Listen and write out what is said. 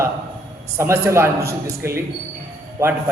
సమస్యలు ఆయన దృష్టికి తీసుకెళ్ళి వాటి.